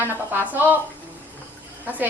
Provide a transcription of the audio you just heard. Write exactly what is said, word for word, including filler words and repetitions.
Napapasok. Kasi